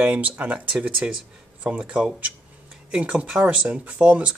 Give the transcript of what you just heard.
Games and activities from the coach. In comparison, performance